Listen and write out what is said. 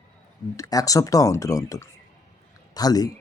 এক সপ্তাহ অন্তর অন্তর। তাহলে।